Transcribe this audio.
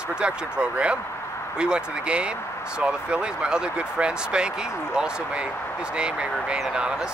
Protection Program. We went to the game, saw the Phillies. My other good friend, Spanky, who also his name may remain anonymous.